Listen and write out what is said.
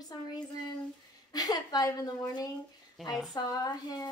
For some reason, at 5 in the morning, I saw him.